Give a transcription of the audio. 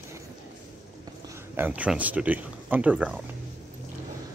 Entrance to the underground.